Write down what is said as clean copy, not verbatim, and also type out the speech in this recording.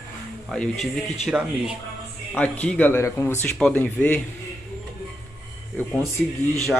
Aí eu tive que tirar mesmo. Aqui, galera, como vocês podem ver, eu consegui já.